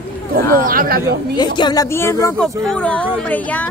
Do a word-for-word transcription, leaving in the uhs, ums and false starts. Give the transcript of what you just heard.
¿Cómo habla, Dios mío? Es que habla bien ronco, puro hombre ya.